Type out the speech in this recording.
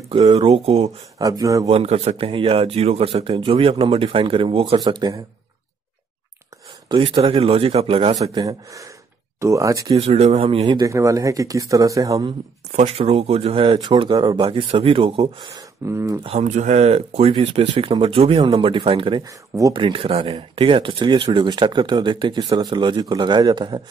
रो को आप जो है 1 कर सकते हैं या 0 कर सकते हैं, जो भी आप नंबर डिफाइन करें वो कर सकते हैं। तो इस तरह के लॉजिक आप लगा सकते हैं। तो आज की इस वीडियो में हम यही देखने वाले हैं कि किस तरह से हम फर्स्ट रो को जो है छोड़कर और बाकी सभी रो को हम जो है कोई भी स्पेसिफिक नंबर, जो भी हम नंबर डिफाइन करें वो प्रिंट करा रहे हैं। ठीक है, तो चलिए इस वीडियो को स्टार्ट करते हैं और देखते हैं किस तरह से लॉजिक को लगाया जाता है।